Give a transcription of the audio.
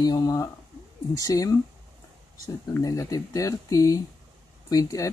Yung mga same. So, ito negative 30, 20.